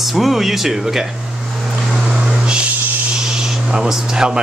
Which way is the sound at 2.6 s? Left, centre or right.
Right.